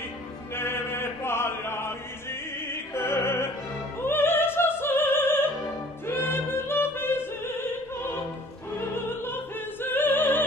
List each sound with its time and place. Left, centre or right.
0.6 s chant: left
2.7 s opera: left
6.0 s music: left
8.7 s opera: left